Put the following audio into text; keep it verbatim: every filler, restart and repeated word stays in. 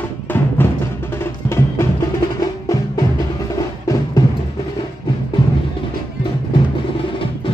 (no speech)